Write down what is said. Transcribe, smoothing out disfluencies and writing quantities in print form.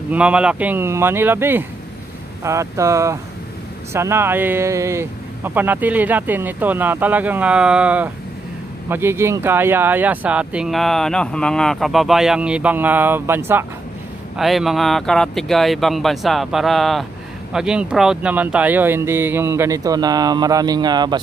Mamalaking Manila Bay. At sana ay mapanatili natin ito na talagang magiging kaaya-aya sa ating mga kababayang ibang bansa, ay mga karatig ibang bansa, para maging proud naman tayo, hindi yung ganito na maraming basura.